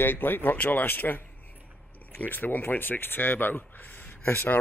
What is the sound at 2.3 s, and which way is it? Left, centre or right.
Speech, left.